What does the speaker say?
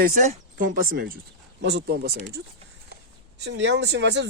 Ise pompası mevcut. Mazot pompası mevcut. Şimdi yanlışım varsa.